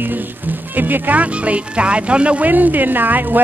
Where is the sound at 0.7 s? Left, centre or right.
Right.